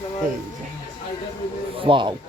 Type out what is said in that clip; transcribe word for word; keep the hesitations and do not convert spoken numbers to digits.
এই যে ওয়াও।